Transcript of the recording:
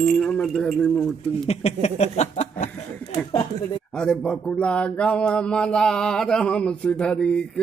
में देली मोती। अरे बकुला गाँव मलार हम सिधरी के।